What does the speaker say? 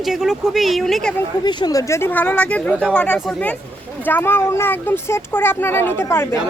যেগুলো খুবই ইউনিক এবং খুবই সুন্দর। যদি ভালো লাগে দ্রুত অর্ডার করবেন। জামা ওড়না একদম সেট করে আপনারা নিতে পারবেন।